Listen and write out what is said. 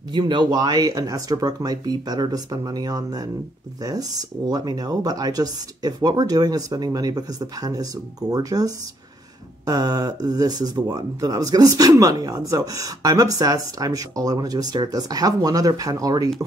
You know why an Esterbrook might be better to spend money on than this, let me know. But I just, if what we're doing is spending money because the pen is gorgeous, this is the one that I was going to spend money on. So I'm obsessed. I'm sure all I want to do is stare at this. I have one other pen already.